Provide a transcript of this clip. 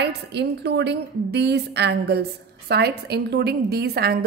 Sides including these angles. Sides including these angles.